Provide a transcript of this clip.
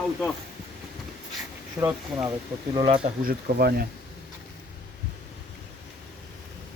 Auto w środku nawet po tylu latach użytkowania.